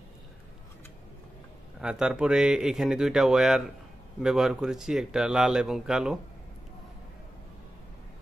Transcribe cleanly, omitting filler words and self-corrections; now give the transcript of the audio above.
আর তারপরে এখানে দুইটা ওয়্যার ব্যবহার করেছি, একটা লাল এবং কালো।